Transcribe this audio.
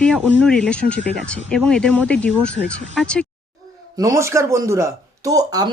অন্য রিলেশনশিপে গেছে এবং এদের মধ্যে ডিভোর্স হয়েছে। আচ্ছা। নমস্কার বন্ধুরা, তো।